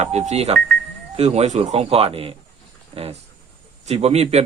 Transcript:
ครับ FC ครับ คือหวยสูตรของพ่อนี่ สิบ่มีเปลี่ยน